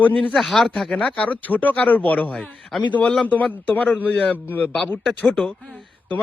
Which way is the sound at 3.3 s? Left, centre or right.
Left.